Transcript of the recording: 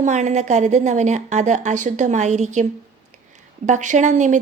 ആണെന്ന് കരുതുന്നവന് അത് അശുദ്ധമായിരിക്കും. ഭക്ഷണം.